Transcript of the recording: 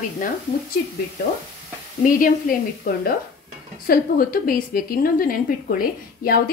ಇದನ್ನ ಮುಚ್ಚಿಟ್ಬಿಟ್ಟು medium flame ಇಟ್ಕೊಂಡು ಸ್ವಲ್ಪ ಹೊತ್ತು ಬೇಯಿಸ್ಬೇಕು. ಇನ್ನೊಂದು ನೆನ್ಪಿಟ್ಕೊಳ್ಳಿ, ಯಾವುದೇ